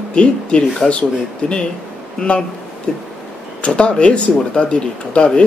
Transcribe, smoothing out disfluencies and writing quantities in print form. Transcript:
དེ་དེ་རེད། ག་སོ་རེད། དེ་ནས་སྣང་དེ་སྒྲོ་བཏགས་རེད་ཟེར་བ་རེད། ད་དེ་རེད། སྒྲོ་བཏགས་རེད།